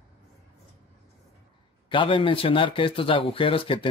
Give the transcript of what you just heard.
Cabe mencionar que estos agujeros que